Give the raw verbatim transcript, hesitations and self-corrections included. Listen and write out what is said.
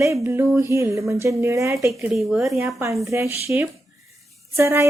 Blue hill म्हणजे निळ्या टेकडीवर या पांढऱ्या शीप चरायला.